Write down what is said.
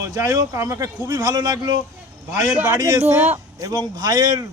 যাই হোক, আমাকে খুবই ভালো লাগলো ভাইয়ের বাড়ি এসে এবং ভাইয়ের।